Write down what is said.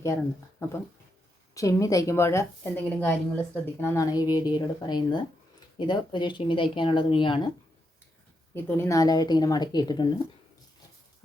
ക്കാറുണ്ട്. അപ്പം ഷിമ്മി തയ്ക്കുമ്പോൾ എന്തെങ്കിലും കാര്യങ്ങൾ ശ്രദ്ധിക്കണമെന്നാണ് ഈ വീഡിയോയിലൂടെ പറയുന്നത്. ഇത് ഒരു ഷിമ്മി തയ്ക്കാനുള്ള തുണിയാണ്. ഈ തുണി നാലായിട്ട് ഇങ്ങനെ മടക്കിയിട്ടിട്ടുണ്ട്.